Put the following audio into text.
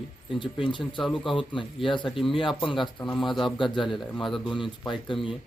त्यांची पेन्शन चालू का होत नाही यासाठी मी अपंग असताना माझा अपघात झालेला आहे. माझा 2 इंच पाय कमी आहे.